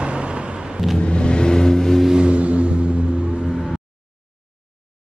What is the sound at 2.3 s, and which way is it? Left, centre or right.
Vehicle, right.